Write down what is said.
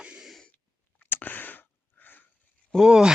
О.